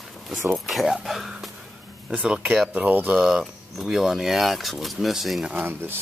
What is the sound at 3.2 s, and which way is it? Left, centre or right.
Speech, centre.